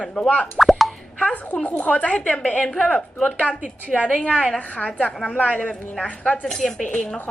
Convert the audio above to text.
มือนแบบว่า ถ้าคุณครูเขาจะให้เตรียมไปเองเพื่อแบบลดการติดเชื้อได้ง่ายนะคะ จากน้ำลายอะไรแบบนี้นะ ก็จะเตรียมไปเองเนาะ